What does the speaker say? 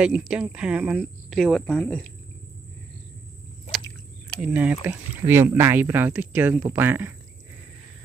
អញ្ចឹងថាបានរាវអត់បានអឺឯណាទេរាវដៃប្រហើយទៅជើងពិបាក។